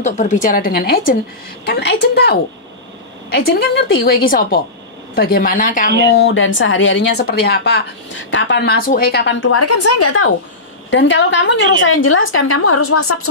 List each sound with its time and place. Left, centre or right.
0.0 s a woman's voice: left
10.9 s a woman's voice: left